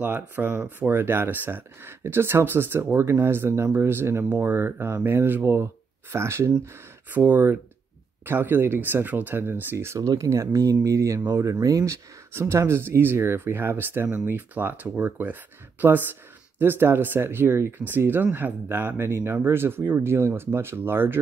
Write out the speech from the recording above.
Plot for a data set. It just helps us to organize the numbers in a more manageable fashion for calculating central tendency. So looking at mean, median, mode, and range, sometimes it's easier if we have a stem and leaf plot to work with. Plus, this data set here, you can see it doesn't have that many numbers. If we were dealing with much larger